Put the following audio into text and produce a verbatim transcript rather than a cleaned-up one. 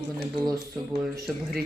Не було з собою, щоб гріти.